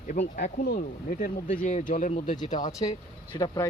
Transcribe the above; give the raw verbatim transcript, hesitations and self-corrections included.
এবং এখনও নেটের মধ্যে যে জলের মধ্যে যেটা আছে সেটা প্রায়।